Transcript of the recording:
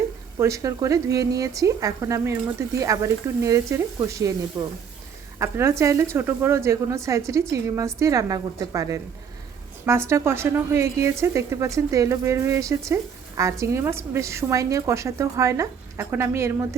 পরিষ্কার করে ধুয়ে নিয়েছি। এখন আমি এর মধ্যে দিয়ে আবার একটু নেড়ে চেড়ে কষিয়ে নেব। আপনারা চাইলে ছোট বড় যে কোনো সাইজেরই চিংড়ি মাছ দিয়ে রান্না করতে পারেন। মাছটা কষানো হয়ে গিয়েছে, দেখতে পাচ্ছেন তেলও বের হয়ে এসেছে। আর চিংড়ি মাছ বেশ সময় নিয়ে কষাতেও হয় না। এখন আমি এর মধ্যে